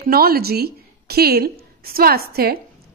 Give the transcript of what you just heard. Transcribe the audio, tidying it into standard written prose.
Technology, खेल, स्वास्थ्य।